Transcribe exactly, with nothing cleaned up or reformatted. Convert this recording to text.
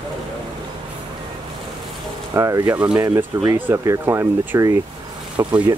All right, we got my man Mister Reese up here climbing the tree. Hopefully getting